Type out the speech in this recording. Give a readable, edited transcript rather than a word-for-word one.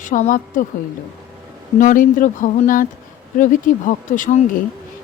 সমাপ্ত হইল। নরেন্দ্র ভবনাথ প্রভৃতি ভক্ত সঙ্গে।